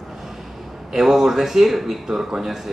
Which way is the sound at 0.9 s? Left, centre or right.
Centre.